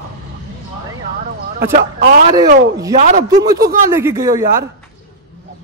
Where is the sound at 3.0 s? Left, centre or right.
Right.